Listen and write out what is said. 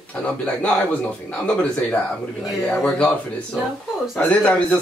And I'll be like, no, it was nothing. I'm not going to say that. I'm going to be like, yeah, I worked hard for this. So No, of course. At the same time, it's just.